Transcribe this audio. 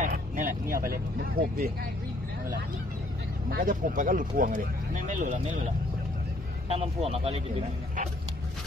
นี่แหละนี่เอาไปเลย มันผุบดิ ไม่เป็นไร มันก็จะผุบไปก็หลุดพวงอะดิ ไม่หลุดหรอกไม่หลุดหรอกถ้ามันพ่วงมาก็เลยจะดึง